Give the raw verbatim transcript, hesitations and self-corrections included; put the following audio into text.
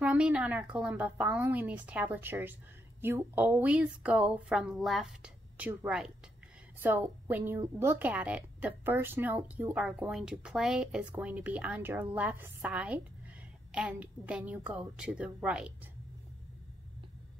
Strumming on our kalimba following these tablatures, you always go from left to right. So when you look at it, the first note you are going to play is going to be on your left side, and then you go to the right.